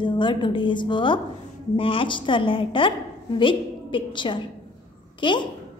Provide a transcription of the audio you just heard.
Our today's work, match the letter with picture. Okay.